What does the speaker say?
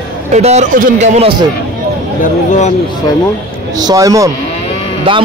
এটার ওজন কেমন আছে? এটার ওজন 6 মণ। 6 মণ। দাম?